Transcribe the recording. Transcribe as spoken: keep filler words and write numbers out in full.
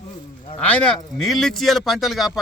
ఆయన నీళ్ళు ఇచ్చి ఇవాళ పంటలు కాపాడు.